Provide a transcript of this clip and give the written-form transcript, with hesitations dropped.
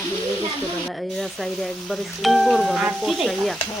এই গোস্তটা এরা সাইডে একবারে সুন্দরভাবে কষাইয়া।